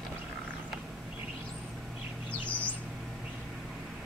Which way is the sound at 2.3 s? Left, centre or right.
Centre.